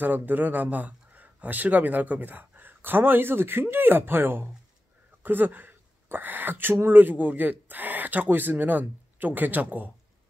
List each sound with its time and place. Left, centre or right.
0.0 s speech: right